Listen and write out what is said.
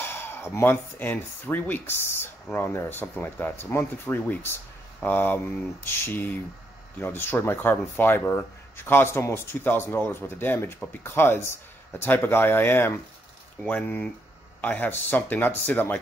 A month and 3 weeks, around there, something like that. A month and 3 weeks. She, you know, destroyed my carbon fiber. She caused almost $2,000 worth of damage, but because the type of guy I am, when I have something, not to say that my